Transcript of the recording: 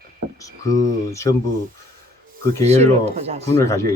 그 전부 그 계열로 군을 가지고.